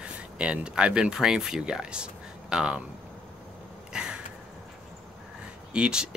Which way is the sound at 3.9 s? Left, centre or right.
Centre.